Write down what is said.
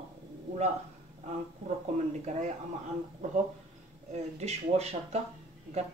Ula aan ku recommend gareeyo ama aan dhaho dishwasherka.